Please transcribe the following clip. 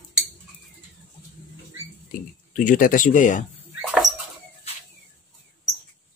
7 tetes juga ya.